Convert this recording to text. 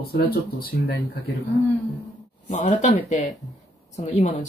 それはちょっと信頼に欠けるかな。まあ、改めて、その今の